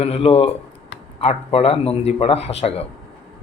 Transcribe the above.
হলো আটপাড়া, নন্দীপাড়া, হাসাগাঁও।